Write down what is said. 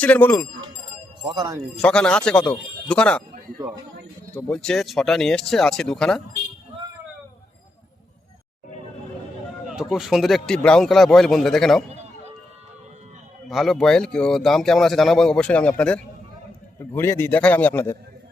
ছিলেন বলুন? ছখানা আছে কত? দুখানা। তো বলছে ছটা নিয়ে এসছে, আছে দুখানা। তো খুব সুন্দর একটি brown colour boil বন্ধুরা, দেখে নাও, ভালো বয়েল। দাম কেমন আছে জানাবো অবশ্যই আমি আপনাদের, ঘুরিয়ে দিই, দেখাই আমি আপনাদের।